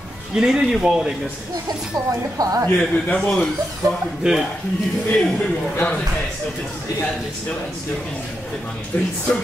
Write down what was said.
You need a new wallet, Ignis. It's falling apart. Yeah, dude, that wallet is fucking Dude. You need a new wallet. No, it's okay. It still fits. It still can fit money in it. It still